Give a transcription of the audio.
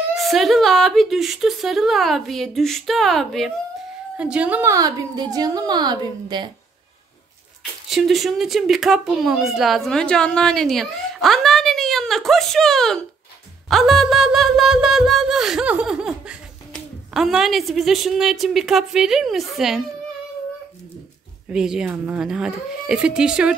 Sarıl abi düştü, sarıl abiye düştü abi. Ha, canım abim de, canım abim de. Şimdi şunun için bir kap bulmamız lazım. Önce anneannenin yanına. Anneannenin yanına koşun. Allah Allah Allah Allah Allah Allah Allah. Anneannesi bize şunlar için bir kap verir misin? Veriyor anneanne, hadi. Efe tişört.